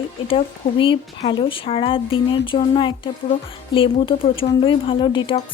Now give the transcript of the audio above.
এটা খুবই ভালো সারা দিনের জন্য একটা পুরো লেবু তো প্রচণ্ডই ভালো ডিটক্স।